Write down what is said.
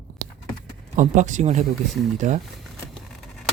Unboxing을 해보겠습니다.